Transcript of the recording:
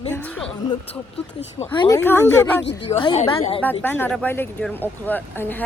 Metro anı toplu taşıma aynı Hani kanka bak yere gidiyor her hayır ben bak ben yerdeki. arabayla gidiyorum okula hani her.